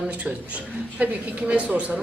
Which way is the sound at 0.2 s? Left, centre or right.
Right.